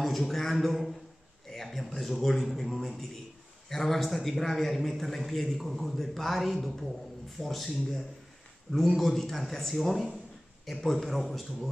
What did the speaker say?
Giocando e abbiamo preso gol in quei momenti lì. Eravamo stati bravi a rimetterla in piedi col gol del pari dopo un forcing lungo di tante azioni e poi però questo gol.